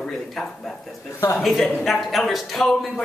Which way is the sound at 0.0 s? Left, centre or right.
Centre.